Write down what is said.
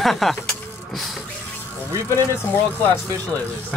Well, we've been into some world-class fish lately. So.